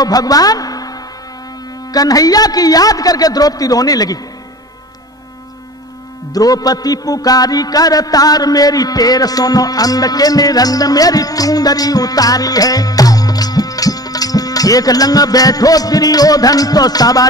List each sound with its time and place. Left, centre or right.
0.0 s speech: left
1.9 s music: left
6.3 s music: left